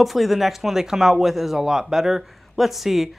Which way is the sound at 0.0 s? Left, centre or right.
Centre.